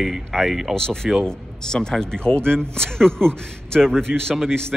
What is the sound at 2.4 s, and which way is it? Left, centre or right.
Speech, right.